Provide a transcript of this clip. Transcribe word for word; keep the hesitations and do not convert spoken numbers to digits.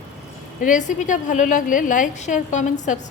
রেসিপিটা ভালো লাগলে like, share, comment, subscribe.